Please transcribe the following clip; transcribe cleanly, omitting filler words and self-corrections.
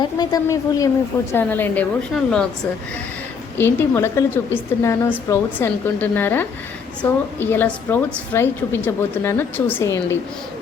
My Tammi full yummy food channel and devotional vlogs. ఏంటి మొలకలు చూపిస్తున్నాను, స్ప్రౌట్స్ అనుకుంటున్నారా? సో ఇలా స్ప్రౌట్స్ ఫ్రై చూపించబోతున్నాను, చూసేయండి.